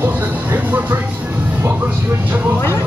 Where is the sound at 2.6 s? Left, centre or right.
Left.